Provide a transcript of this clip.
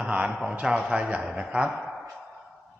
อาหารของชาวไทยใหญ่นะครับ